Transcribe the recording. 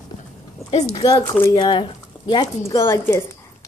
It's good, Cleo. You have to go like this.